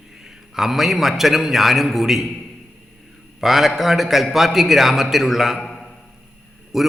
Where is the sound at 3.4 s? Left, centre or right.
Centre.